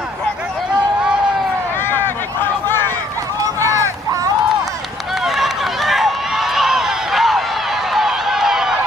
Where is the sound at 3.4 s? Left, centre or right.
Right.